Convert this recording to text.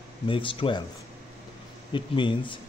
makes 12. It means